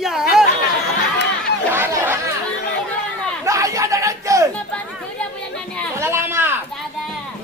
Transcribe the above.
நான் ஐயா நினைச்சு சொல்லலாமா? தாதா.